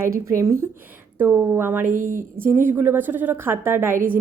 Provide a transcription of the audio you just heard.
প্রেমী। তো আমার এই জিনিসগুলো বা ছোটো ছোটো খাতা, ডায়েরি।